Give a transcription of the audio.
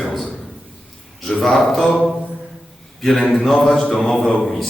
Że warto pielęgnować domowe ognisko.